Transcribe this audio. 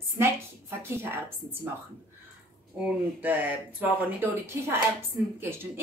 Snack von Kichererbsen zu machen. Und zwar habe ich da die Kichererbsen gestern.